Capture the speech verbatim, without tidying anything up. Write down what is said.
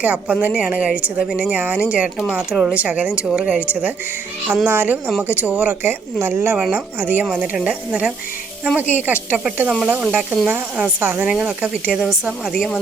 അപ്പം തന്നെയാണ് കഴിച്ചത്. പിന്നെ ഞാനും ചേട്ടനും മാത്രമേ ഉള്ളൂ ശകലം ചോറ് കഴിച്ചത്. എന്നാലും നമുക്ക് ചോറൊക്കെ നല്ലവണ്ണം അധികം വന്നിട്ടുണ്ട്. അന്നേരം നമുക്ക് ഈ കഷ്ടപ്പെട്ട് നമ്മൾ ഉണ്ടാക്കുന്ന സാധനങ്ങളൊക്കെ പിറ്റേ ദിവസം അധികം.